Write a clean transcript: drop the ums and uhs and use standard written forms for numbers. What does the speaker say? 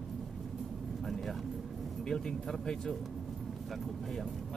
a ni a, building thar phei chu kan hmu phei ang.